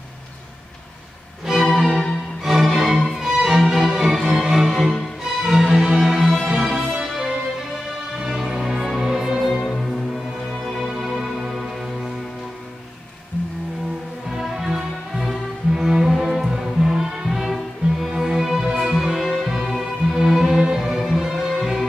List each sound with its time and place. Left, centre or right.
1.5 s music: centre
8.2 s music: centre
14.3 s music: centre